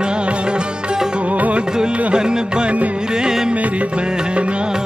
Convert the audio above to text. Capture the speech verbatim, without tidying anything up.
ओ दुल्हन बनी रे मेरी बहना।